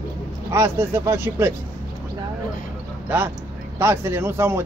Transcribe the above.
Astăzi se fac și plăți. Da? Taxele nu s-au modificat.